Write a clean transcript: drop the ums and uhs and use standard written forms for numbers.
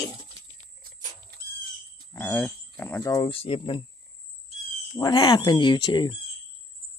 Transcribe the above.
I got my dog sleeping. What happened, you two?